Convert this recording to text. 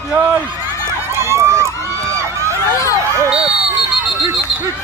Behind.